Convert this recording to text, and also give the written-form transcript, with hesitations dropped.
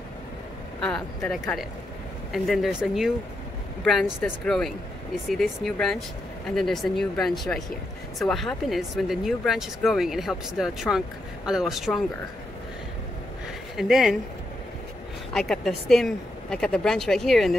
that I cut it. And then there's a new branch that's growing. You see this new branch? And then there's a new branch right here. So what happened is when the new branch is growing, it helps the trunk a little stronger. And then I cut the stem, I cut the branch right here, and